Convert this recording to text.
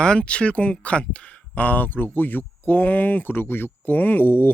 70칸, 그리고 60, 그리고 60, 55.